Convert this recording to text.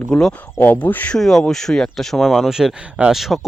গুলো অবশ্যই অবশ্যই একটা সময় মানুষের সকল।